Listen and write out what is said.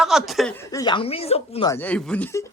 같아. 양민석 분 아니야 이분이?